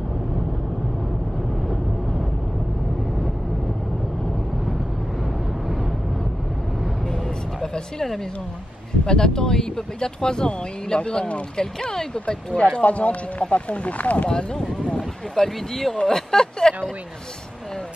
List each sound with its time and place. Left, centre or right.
7.6 s music: centre
9.0 s speech: centre
11.5 s speech: centre
12.8 s speech: left
14.5 s speech: centre